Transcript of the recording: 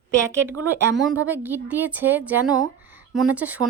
প্যাকেটগুলো এমনভাবে গিট দিয়েছে যেন মনে হচ্ছে সোনা।